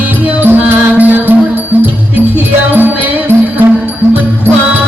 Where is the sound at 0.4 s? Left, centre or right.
Right.